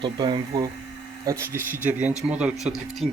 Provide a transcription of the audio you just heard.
To BMW E39, model przed liftingiem.